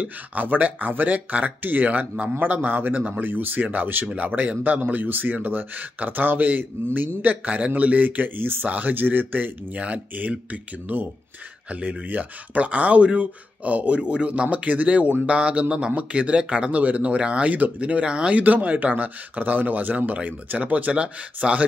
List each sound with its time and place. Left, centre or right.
0.0 s speech: right
9.8 s speech: right
18.4 s speech: right